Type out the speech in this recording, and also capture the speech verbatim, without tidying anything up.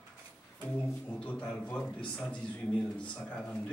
Pour un total vote de cent dix-huit mille cent quarante-deux.